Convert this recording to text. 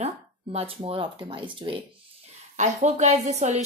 a much more optimized way. I hope guys this solution